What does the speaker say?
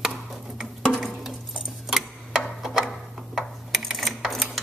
(no speech)